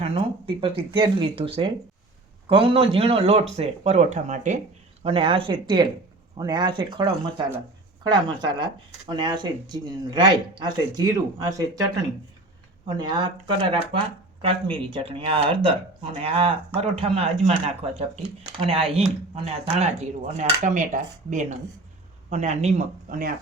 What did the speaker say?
તે પછી તેલ લીધું છે. ઘઉંનો ઝીણો લોટ છે પરોઠા માટે, અને આ છે તેલ, અને આ છે ખડા મસાલા, અને આ છે રાઈ, આ છે જીરું, આ છે ચટણી, અને આ કલર આપવા કાશ્મીરી ચટણી, આ હળદર, અને આ પરોઠામાં અજમા નાખવા ચપટી, અને આ હિંગ, અને આ ધાણા જીરું, અને આ ટમેટાં બે નંગ, અને આ નિમક, અને આ.